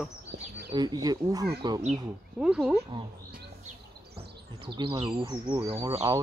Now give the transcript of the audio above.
이게 우후일 거야, 우후. 우후? 어. 독일말로 우후고 영어로 아웃.